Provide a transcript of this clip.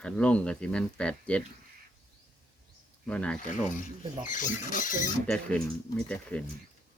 คันลงก็สิแม่น87บ่น่าจะลง เป็นบอกคุณ มีแต่ขึ้นมีแต่ขึ้น